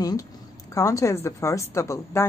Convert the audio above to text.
Count as the first double. Then